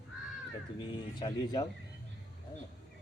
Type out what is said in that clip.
এটা তুমি চালিয়ে যাও। হ্যাঁ।